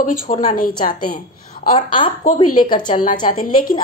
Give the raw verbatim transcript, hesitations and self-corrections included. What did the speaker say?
भी छोड़ना नहीं चाहते हैं और आपको भी लेकर चलना चाहते हैं, लेकिन।